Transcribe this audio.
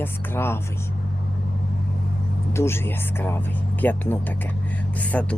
Яскравий. Дуже яскравий. П'ятно таке в саду.